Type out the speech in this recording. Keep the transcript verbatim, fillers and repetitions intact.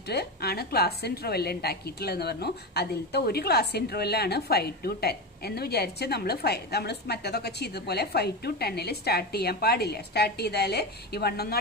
ആണ് class interval ഉണ്ടാക്കിയിട്ടുള്ളതെന്ന് പറഞ്ഞു. അതിലത്തെ ഒരു ക്ലാസ് ഇന്റർവെല്ലാണ് five to ten എന്ന് വിചാരിച്ച് നമ്മൾ ഫൈവ് നമ്മൾ മറ്റതൊക്കെ ചെയ്തതുപോലെ ഫൈവ് ടു ടെന്നിൽ സ്റ്റാർട്ട് ചെയ്യാൻ പാടില്ല. സ്റ്റാർട്ട് ചെയ്താൽ ഈ വണ്ണൊന്നും.